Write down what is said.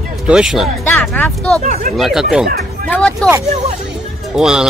Точно? Да, на автобусе. На каком? На вот том. Вон она.